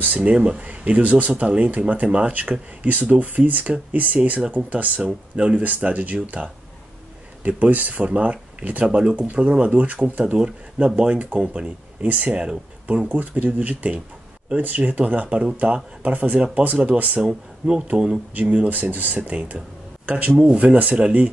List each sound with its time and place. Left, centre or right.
0.2 s speech: right
11.0 s speech: right
17.2 s speech: centre
18.3 s speech: right